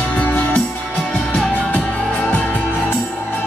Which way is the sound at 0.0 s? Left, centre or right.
Left.